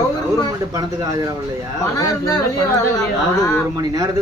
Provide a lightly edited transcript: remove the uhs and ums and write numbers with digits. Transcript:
Government பணத்துக்கு ஆஜராகலையா? பணம் இருந்தா வெளியே வரலாம். அதாவது ஒரு மணி நேரத்துக்கு.